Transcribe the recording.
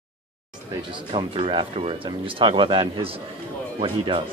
They just come through afterwards. I mean, just talk about that and what he does.